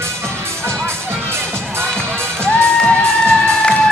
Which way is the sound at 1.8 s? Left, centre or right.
Centre.